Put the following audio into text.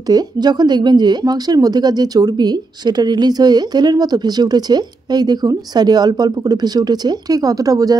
যখন দেখবেন যে মাংসের মধ্যেকার যে চর্বি সেটা রিলিজ হয়ে তেলের মতো ভেসে উঠেছে, এই দেখুন সাইডে অল্প অল্প করে ভেসে উঠেছে, ঠিক অতটা বোঝা।